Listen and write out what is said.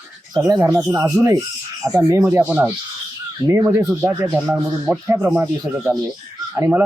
सगळ्या धरणातून अजूनही आता मेमध्ये आपण आहोत, मेमध्ये सुद्धा त्या धरणांमधून मोठ्या प्रमाणात विसर्ग चालू आहे आणि मला.